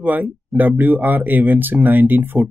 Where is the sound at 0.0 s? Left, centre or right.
Right.